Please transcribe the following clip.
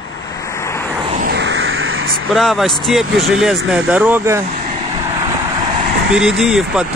Справа степи, железная дорога. Впереди Евпатория.